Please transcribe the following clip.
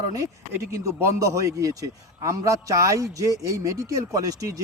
কারণে এটি কিন্তু বন্ধ হয়ে গিয়েছে। আমরা চাই যে এই মেডিকেল কলেজটি যে